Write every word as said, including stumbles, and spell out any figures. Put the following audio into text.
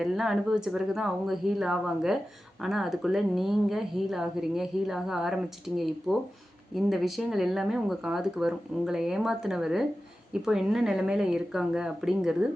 எல்லாம் அனுபவித்த பிறகு தான் அவங்க ஹீல் ஆவாங்க. ஆனால் அதுக்குள்ளே நீங்கள் ஹீல் ஆகுறீங்க, ஹீல் ஆக ஆரம்பிச்சிட்டிங்க. இப்போது இந்த விஷயங்கள் எல்லாமே உங்கள் காதுக்கு வரும். உங்களை ஏமாத்தினவர் இப்போ என்ன நிலைமையில இருக்காங்க அப்படிங்கிறது.